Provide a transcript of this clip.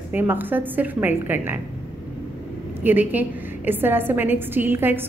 मकसद सिर्फ मेल्ट करना है। ये देखें, इस तरह से मैंने एक स्टील का एक।